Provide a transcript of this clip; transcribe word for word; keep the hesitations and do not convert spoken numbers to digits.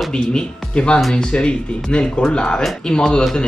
Cordini che vanno inseriti nel collare in modo da tenere